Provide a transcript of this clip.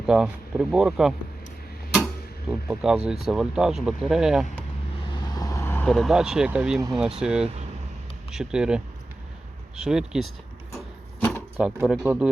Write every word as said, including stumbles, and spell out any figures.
Така приборка. Тут показується вольтаж, батарея, передача, яка вімкнена, всього чотири, швидкість. Так, перекладу.